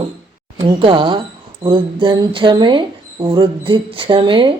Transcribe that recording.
ఇంకా వృద్ధంచమే వృద్ధిచ్చమే.